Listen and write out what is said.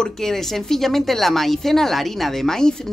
Porque sencillamente la maicena, la harina de maíz,